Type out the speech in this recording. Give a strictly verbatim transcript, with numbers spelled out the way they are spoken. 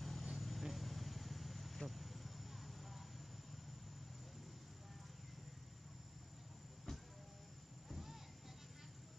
Eh.